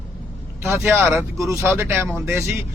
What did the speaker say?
ہتھیار گرو صاحب دے ٹائم ہوندے سی۔